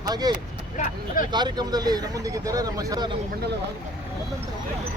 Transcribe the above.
ಹಾಗೆ ಈ ಕಾರ್ಯಕ್ರಮದಲ್ಲಿ ನಮ್ಮೊಂದಿಗಿದ್ದಾರೆ ನಮ್ಮ ಮಂಡಲ.